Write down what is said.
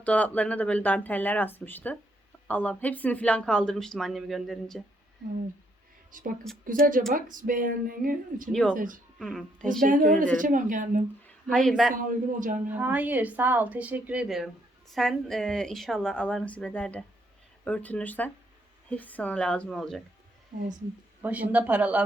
Dolaplarına da böyle danteller asmıştı. Allah'ım, hepsini falan kaldırmıştım annemi gönderince. Evet. İşte bak, güzelce bak. Beğendiğini içinden Yok. seç. Teşekkür Ben öyle ederim. seçemem kendim. Hayır, sana uygun olacağım yani. Hayır, sağ ol, teşekkür ederim. Sen inşallah Allah nasip eder de örtünürsen hepsi sana lazım olacak. Olsun. Başında paralar.